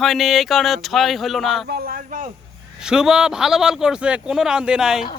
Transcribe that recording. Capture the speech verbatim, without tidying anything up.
হয়নি, এই কারণে ছয় হইলো না। শুভ ভালো বল করছে, কোনো রান দিয়ে নাই।